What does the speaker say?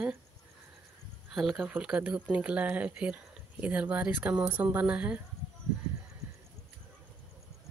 हल्का फुल्का धूप निकला है, फिर इधर बारिश का मौसम बना है।